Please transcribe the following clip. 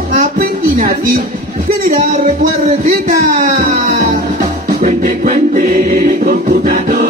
A Petinatti, generar cuarteta. Cuente, cuente, computadora.